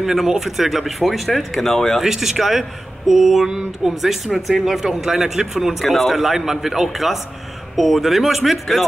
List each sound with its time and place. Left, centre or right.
0.0 s speech: centre
2.0 s speech: centre
3.4 s a sound: centre
4.3 s speech: centre
4.8 s a man's voice: centre